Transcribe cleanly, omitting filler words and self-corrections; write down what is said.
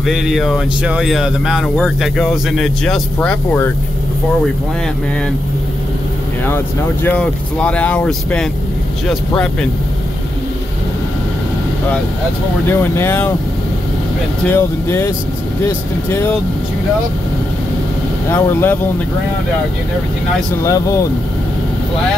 Video and show you the amount of work that goes into just prep work before we plant, man. You know, it's no joke. It's a lot of hours spent just prepping. But that's what we're doing now. It's been tilled and disced, disced and tilled, chewed up. Now we're leveling the ground out, getting everything nice and level and flat.